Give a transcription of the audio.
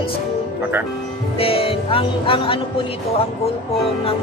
School. Okay. Then, ang ano po nito, ang goal po ng